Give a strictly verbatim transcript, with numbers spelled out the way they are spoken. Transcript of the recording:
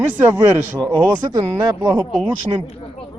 Комісія вирішила оголосити неблагополучним.